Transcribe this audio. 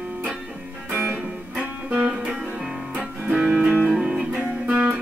(no speech)